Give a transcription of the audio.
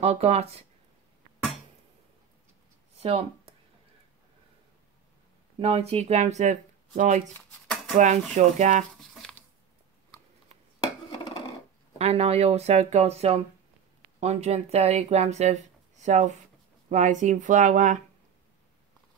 I got some 90 grams of light brown sugar, and I also got some 130 grams of self-raising flour.